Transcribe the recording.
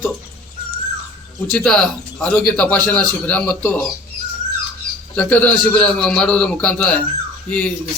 ಉಚಿತ ಆರೋಗ್ಯ ತಪಾಸಣಾ ಶಿಬಿರ ಮತ್ತು ರಕ್ತದಾನ ಶಿಬಿರ ಮಾಡುವುದರ ಮುಖಾಂತರ ಈ.